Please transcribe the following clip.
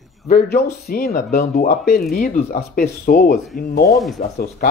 Ver John Cena dando apelidos às pessoas e nomes a seus